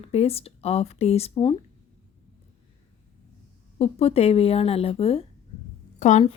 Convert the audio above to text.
Paste half teaspoon, உப்பு தேவையான அளவு.